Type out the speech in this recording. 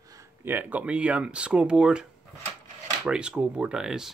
Yeah, got me scoreboard. Great scoreboard that is.